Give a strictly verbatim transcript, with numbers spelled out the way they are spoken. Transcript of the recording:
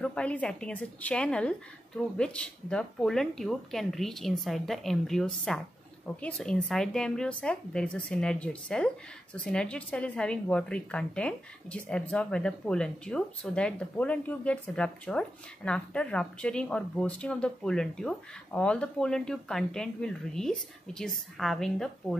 Micropyle is acting as a channel through which the pollen tube can reach inside the embryo sac. Okay, so inside the embryo sac there is a synergid cell. So synergid cell is having watery content which is absorbed by the pollen tube, so that the pollen tube gets ruptured, and after rupturing or bursting of the pollen tube, all the pollen tube content will release, which is having the pollen.